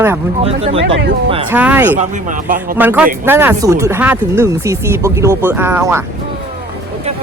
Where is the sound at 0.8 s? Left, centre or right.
Right.